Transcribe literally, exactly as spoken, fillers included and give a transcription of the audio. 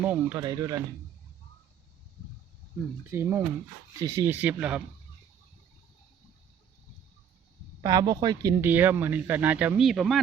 โมงเท่าใดด้วยแล้วนี่ อืมสี่โมงสี่สี่สิบแล้วครับ ปลาบ่ค่อยกินดีครับมื้อนี้ก็น่าจะมีประมาณ